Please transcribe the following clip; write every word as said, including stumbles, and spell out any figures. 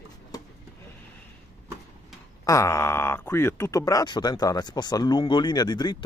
Ah, qui è tutto braccio, tenta la risposta lungolinea di dritto.